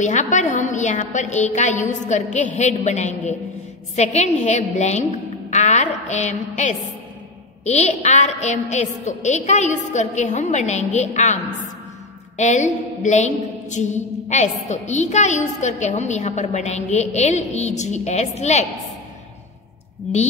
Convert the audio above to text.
यहाँ पर हम यहाँ पर ए का यूज करके हेड बनाएंगे। सेकेंड है blank RMS, ARMS, तो ए का यूज करके हम बनाएंगे arms. L blank GS, तो ई का यूज करके हम यहाँ पर बनाएंगे LEGS legs. D।